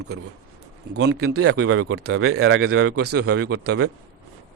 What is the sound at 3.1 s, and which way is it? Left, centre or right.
Speech, right.